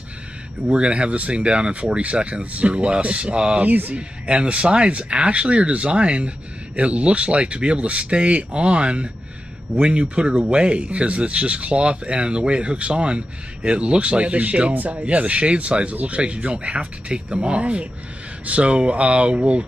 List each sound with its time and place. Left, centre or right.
0.7 s speech: right